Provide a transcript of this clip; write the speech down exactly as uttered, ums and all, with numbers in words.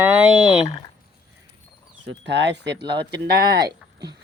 สุดท้ายเสร็จเราจนได้